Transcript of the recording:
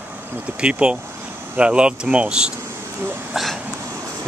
With the people that I love the most.